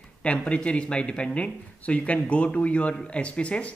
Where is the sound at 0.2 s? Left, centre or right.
Left.